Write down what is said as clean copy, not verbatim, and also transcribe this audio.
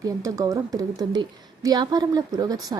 ఎంతో గౌరవం పెరుగుతుంది. వ్యాపారంలో పురోగతి.